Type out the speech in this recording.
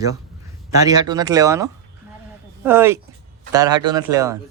જો, તારી હાટું નથી લેવાનો. ઓય, તાર હાટું નથી લેવાનું.